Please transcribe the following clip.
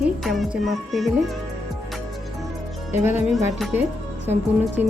চামচে মাপতে গেলে। এবার আমি বাটিতে সম্পূর্ণ চিনি।